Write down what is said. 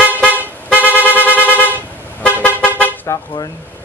Okay. Stock horn.